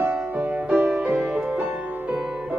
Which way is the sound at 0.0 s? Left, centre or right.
Right.